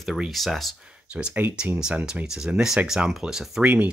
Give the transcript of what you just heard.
The recess. So it's 18 centimeters. In this example, it's a 3